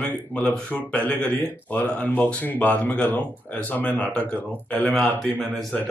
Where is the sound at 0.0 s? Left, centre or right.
Centre.